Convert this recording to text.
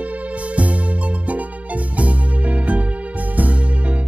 (no speech)